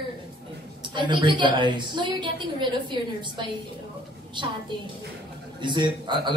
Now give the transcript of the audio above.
I think you Trying to break the ice. No, you're getting rid of your nerves by chatting. Is it, alam